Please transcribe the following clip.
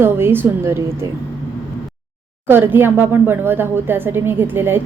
चवही सुंदर येते. कर्दी आंबा आपण बनवत आहोत, त्यासाठी मी घेतलेला आहे.